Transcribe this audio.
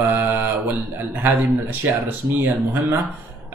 وهذه من الأشياء الرسمية المهمة.